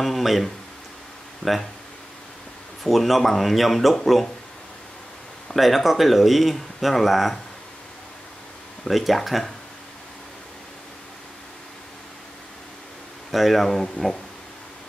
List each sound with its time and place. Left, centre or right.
0.0 s speech: centre
1.4 s speech: left
2.8 s speech: centre
5.5 s speech: centre
8.8 s speech: centre
13.3 s speech: centre